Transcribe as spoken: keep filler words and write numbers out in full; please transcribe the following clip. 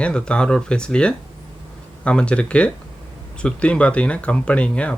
இந்த தார் ரோட் ஃபேஸ்லேயே அமைஞ்சிருக்கு. சுற்றியும் பார்த்தீங்கன்னா கம்பெனிங்க.